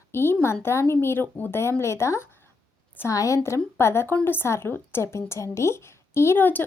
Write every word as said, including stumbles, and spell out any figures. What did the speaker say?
ఈ మంత్రాన్ని మీరు ఉదయం లేదా సాయంత్రం పదకొండు సార్లు జపించండి. ఈరోజు.